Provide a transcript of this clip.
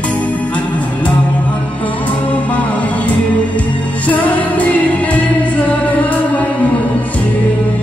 Anh hỏi lòng anh có bao nhiêu, trái tim em giờ đã quay một chiều.